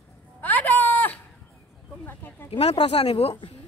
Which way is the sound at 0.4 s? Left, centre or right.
Left.